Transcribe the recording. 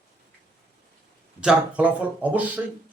যার ফলাফল অবশ্যই।